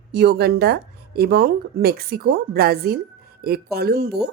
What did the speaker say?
Uganda এবং Mexico, Brazil, Colombo.